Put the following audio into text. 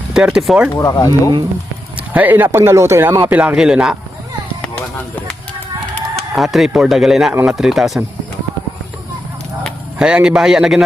34? Mura kaayo. Hay, ina, pag naluto ina, mga pila ka kilo na? Mga 100. Ah, 3-4 da gali na, mga 3,000. Hay, ang iba haya na.